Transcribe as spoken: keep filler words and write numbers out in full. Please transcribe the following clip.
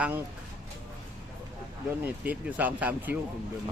ง เดี๋ยวนี้ติดอยู่สองสามคิวผมเดี๋ยวนี้